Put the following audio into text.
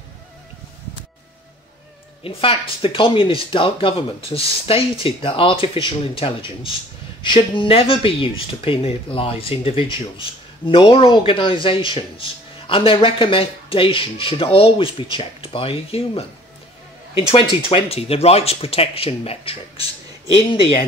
In fact, the communist government has stated that artificial intelligence should never be used to penalise individuals nor organisations, and their recommendations should always be checked by a human. In 2020, the rights protection metrics in the